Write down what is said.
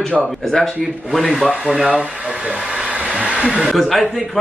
Job is actually winning, but for now. Okay. Because I think.